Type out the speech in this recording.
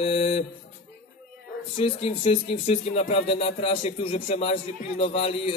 Wszystkim, wszystkim, wszystkim naprawdę na trasie, którzy przemarzli, pilnowali.